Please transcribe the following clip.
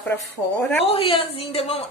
Pra fora. O Rianzinho deu uma...